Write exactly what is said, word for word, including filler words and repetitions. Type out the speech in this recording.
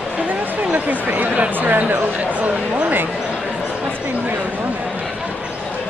So they must have been looking for evidence around it all, all morning. Must have been here all morning.